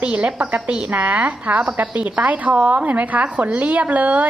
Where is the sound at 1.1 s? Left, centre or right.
Right.